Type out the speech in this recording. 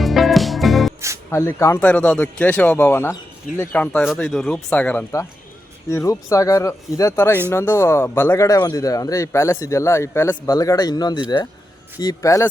ಅಲ್ಲಿ ಕಾಣ್ತಾ ಇರೋದು ಅದು ಕೇಶವ ಭವನ. ಇಲ್ಲಿ ಕಾಣ್ತಾ ಇರೋದು ಇದು ರೂಪ್ ಸಾಗರ್ ಅಂತ. ಈ ರೂಪ್ ಸಾಗರ್ ಇದೇ ಥರ ಇನ್ನೊಂದು ಬಲಗಡೆ ಒಂದಿದೆ. ಅಂದರೆ ಈ ಪ್ಯಾಲೇಸ್ ಇದೆಯಲ್ಲ, ಈ ಪ್ಯಾಲೇಸ್ ಬಲಗಡೆ ಇನ್ನೊಂದಿದೆ. ಈ ಪ್ಯಾಲೇಸ್.